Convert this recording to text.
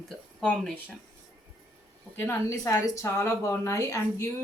Combination, ఓకేనా? అన్ని శారీస్ చాలా బాగున్నాయి. And give.